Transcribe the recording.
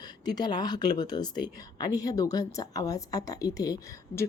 ती त्याला हकलवत असते आणि ह्या दोघांचा आवाज आता इथे जे.